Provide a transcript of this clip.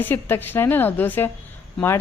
ತಕ್ಷಣವೇ ನಾವು ದೋಸೆ.